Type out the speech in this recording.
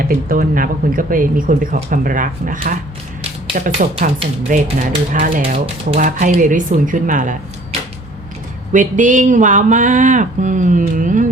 เป็นต้นนะบางคนก็ไปมีคนไปขอความรักนะคะ จะประสบความสำเร็จนะ ดูท่าแล้ว เพราะว่าไพ่ very soon ขึ้นมาแล้ว Wedding ว้าวมาก